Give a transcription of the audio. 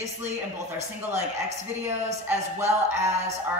In both our single leg X videos as well as our